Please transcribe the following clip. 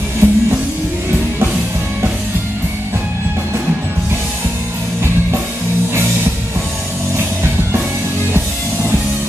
(no speech)